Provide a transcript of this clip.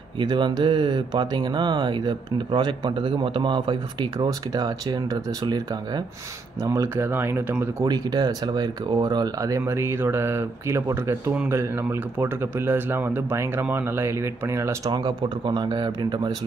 இது வந்து பார்த்திங்கன்னா இந்த ப்ராஜெக்ட் பண்ணுறதுக்கு மொத்தமாக 550 க்ரோர்ஸ் கிட்ட ஆச்சுன்றது சொல்லியிருக்காங்க. நம்மளுக்கு அதான் 550 கோடி கிட்ட செலவாயிருக்கு ஓவரால். அதே மாதிரி இதோட கீழே போட்டிருக்க தூண்கள், நம்மளுக்கு போட்டிருக்க பில்லர்ஸ்லாம் வந்து பயங்கரமாக நல்லா எலிவேட் பண்ணி நல்லா ஸ்ட்ராங்காக போட்டிருக்கோம் நாங்கள் அப்படின்ற மாதிரி.